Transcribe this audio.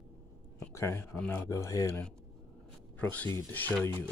Okay, I'll now go ahead and proceed to show you